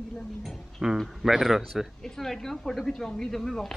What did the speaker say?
बैठे रहो इसमें। इसमें बैठ के मैं फोटो खिंचवाऊंगी जब मैं।